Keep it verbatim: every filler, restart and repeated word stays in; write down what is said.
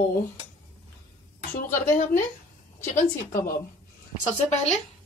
शुरू करते हैं अपने चिकन सीख कबाब। सबसे पहले।